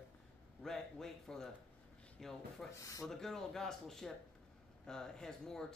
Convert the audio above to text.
Wait for the, you know, the good old gospel ship has more.